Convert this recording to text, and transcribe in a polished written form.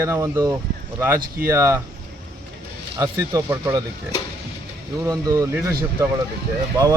ಏನೋ ಒಂದು ರಾಜಕೀಯ ಅಸ್ತಿತ್ವ ಪಡ್ಕೊಳ್ಳೋದಕ್ಕೆ, ಇವರೊಂದು ಲೀಡರ್ಶಿಪ್ ತಗೊಳ್ಳೋದಕ್ಕೆ ಭಾವ.